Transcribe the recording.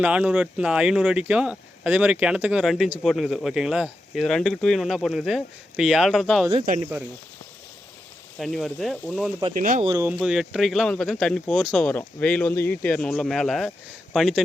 400 500 அடிக்கும். அதே மாதிரி கிணத்துக்கும் 2 இன்ச்சு போட்டுங்குது. ஓகேங்களா? இது ரெண்டுக்கு 2 இன் 1 போட்டுங்குது. இப்போ 7:30 தான் ஆகுது. தண்ணி பாருங்கள், தண்ணி வருது. இன்னும் வந்து பார்த்தீங்கன்னா ஒரு 9 8:30க்கெலாம் வந்து பார்த்தீங்கன்னா தண்ணி போர்ஸாக வரும். வெயில் வந்து ஈட்டு ஏறணும் உள்ள மேலே பனி தண்ணி.